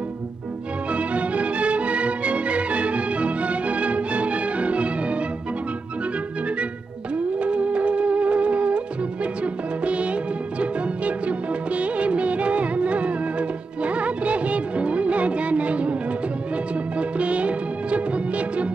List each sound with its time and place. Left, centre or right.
0.9 s music: right
7.3 s music: right
10.6 s music of bollywood: right
17.2 s music: right